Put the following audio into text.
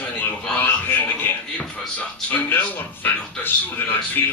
All over our head again. Ebenfalls sachzwang You know what, dennoch dazu that I feel.